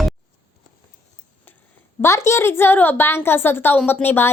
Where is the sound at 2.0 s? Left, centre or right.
Left.